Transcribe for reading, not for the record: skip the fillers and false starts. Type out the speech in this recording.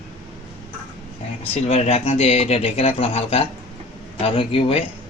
সিলভারের ঢাকনা দিয়ে এটা ঢেকে রাখলাম হালকা, তাহলে কী হবে?